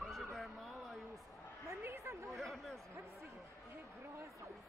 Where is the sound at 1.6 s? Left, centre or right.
Right.